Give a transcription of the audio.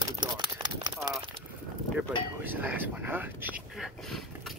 Good dogs. Here, buddy. Who's the last one, huh? Here.